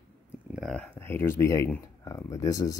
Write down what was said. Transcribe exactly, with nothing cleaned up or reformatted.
Uh, haters be hating. Um, but this is